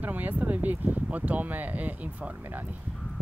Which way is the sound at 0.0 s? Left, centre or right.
Right.